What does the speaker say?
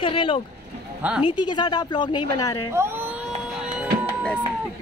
कर रहे हैं लोग। हाँ। नीति के साथ आप व्लॉग नहीं बना रहे हैं।